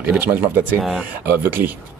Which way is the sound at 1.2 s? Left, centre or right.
Right.